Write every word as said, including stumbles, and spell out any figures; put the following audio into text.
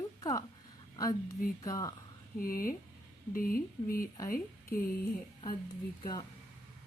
ಕ, Advika. A D V I K A, Advika.